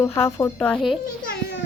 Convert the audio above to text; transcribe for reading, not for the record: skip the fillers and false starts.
हा फोटो आहे.